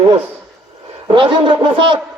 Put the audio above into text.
Yes. Rajendra Prasad.